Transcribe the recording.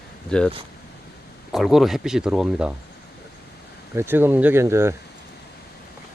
이제 골고루 햇빛이 들어옵니다. 지금 여기 이제.